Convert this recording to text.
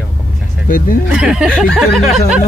Pwede na. Picture niyo sa ano.